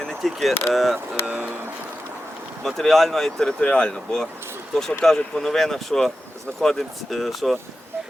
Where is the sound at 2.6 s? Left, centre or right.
Centre.